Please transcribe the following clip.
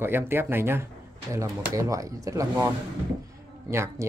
Có em tép này nhá. Đây là một cái loại rất là ngon, nhạc nhẹ.